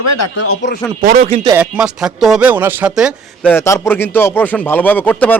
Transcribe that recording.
Doctor operation পরেও কিন্তু 1 মাস থাকতে হবে ওনার সাথে, তারপরে কিন্তু অপারেশন ভালোভাবে করতে পারবে।